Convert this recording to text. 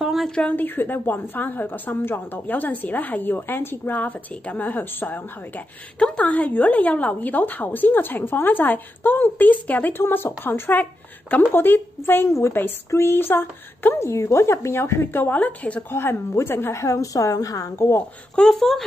咧將啲血咧運翻去個心臟度。有陣時咧係要 anti-gravity 咁樣去上去嘅。咁但係如果你有留意到頭先嘅情況咧，就係當啲 skeletal muscle contract，咁嗰啲 vein 會被 squeeze 啦。咁如果入邊有血嘅話咧，其實佢係唔會淨係向上行嘅喎，佢個方向。